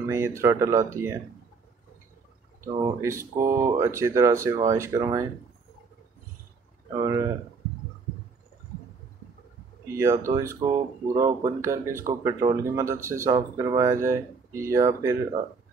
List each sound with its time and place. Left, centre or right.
0.0 s speech: centre
2.6 s speech: centre
7.0 s speech: centre
9.9 s speech: centre